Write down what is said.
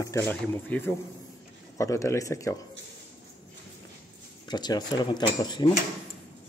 A tela removível. O quadro dela é esse aqui, ó. Para tirar, só levantar ela para cima.